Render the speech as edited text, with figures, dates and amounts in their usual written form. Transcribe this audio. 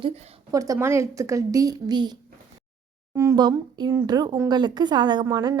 பொருத்தமான எழுத்துக்கள் D, we. கும்பம், இன்று உங்களுக்கு சாதகமான.